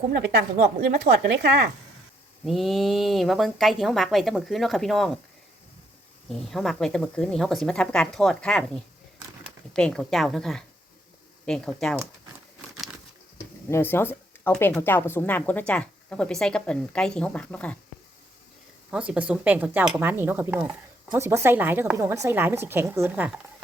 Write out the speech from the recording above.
คุ้มเราไปตั้งข้างนอกมื้ออื่นมาทอดกันเลยค่ะ นี่มาเบิ่งไก่ที่เฮาหมักไว้แต่เมื่อคืนเนาะค่ะพี่น้อง นี่เฮาหมักไว้แต่เมื่อคืนนี่เฮาก็สิมาทำการทอดค่ะบัดนี้ แป้งข้าวเจ้าเนาะค่ะ แป้งข้าวเจ้า เดี๋ยวสิเฮาเอาแป้งข้าวเจ้าผสมน้ำก่อนเนาะจ้ะต้องค่อยไปใส่กับไก่ที่เฮาหมักเนาะค่ะ เฮาสิผสมแป้งข้าวเจ้าประมาณนี้เนาะค่ะพี่น้องเฮาสิบ่ใส่หลายเด้อค่ะพี่น้องมันใส่หลายมันสิแข็งเกินค่ะ